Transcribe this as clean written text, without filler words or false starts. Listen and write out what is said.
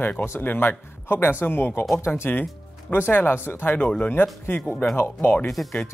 Thể có sự liền mạch, hốc đèn sương mù có ốp trang trí. Đuôi xe là sự thay đổi lớn nhất khi cụm đèn hậu bỏ đi thiết kế.